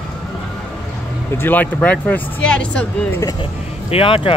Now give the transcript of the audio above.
Did you like the breakfast? Yeah, it's so good. Bianca.